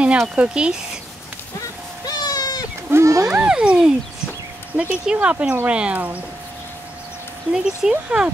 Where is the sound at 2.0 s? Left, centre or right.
Left.